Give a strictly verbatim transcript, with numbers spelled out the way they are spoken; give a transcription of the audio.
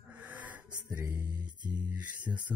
Встретишься со.